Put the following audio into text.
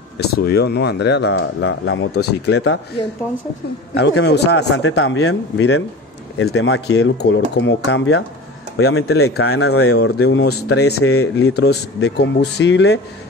Estudió, ¿no, Andrea? La motocicleta. ¿Y entonces? Algo que me gusta bastante también, miren, el tema aquí del color cómo cambia. Obviamente le caen alrededor de unos 13 litros de combustible.